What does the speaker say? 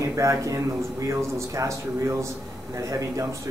It back in, those wheels, those caster wheels, and that heavy dumpster.